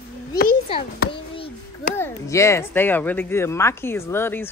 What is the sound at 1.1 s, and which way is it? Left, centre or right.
A child's voice, centre.